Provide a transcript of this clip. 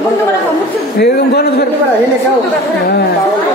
এরকম। হ্যাঁ।